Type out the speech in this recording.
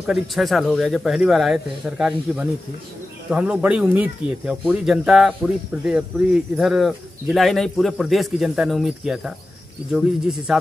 करीब 6 साल हो गए जब पहली बार आए थे, सरकार इनकी बनी थी, तो हम लोग बड़ी उम्मीद किए थे और पूरी जनता, पूरी इधर जिला ही नहीं पूरे प्रदेश की जनता ने उम्मीद किया था कि जोगी जी जिस हिसाब।